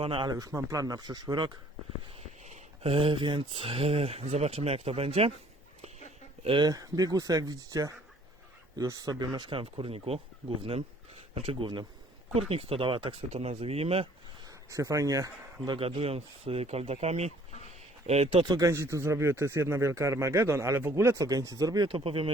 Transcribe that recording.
Ale już mam plan na przyszły rok, więc zobaczymy, jak to będzie. Biegusy, jak widzicie, już sobie mieszkałem w kurniku głównym, znaczy głównym. Kurnik stodoła, tak sobie to nazwijmy. Się fajnie dogadują z kaldakami. To, co gęsi tu zrobiły, to jest jedna wielka Armagedon, ale w ogóle co gęsi zrobiły, to powiemy.